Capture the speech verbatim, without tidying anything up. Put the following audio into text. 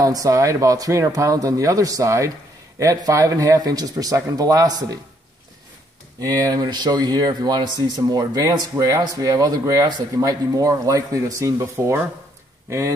Side, about three hundred pounds on the other side, at five and a half inches per second velocity. And I'm gonna show you here, if you wanna see some more advanced graphs, we have other graphs that you might be more likely to have seen before. And